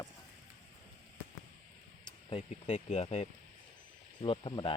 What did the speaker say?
ใส่พริกใส่เกลือใส่ รสธรรมดา